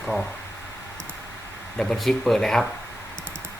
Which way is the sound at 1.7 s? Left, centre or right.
Centre.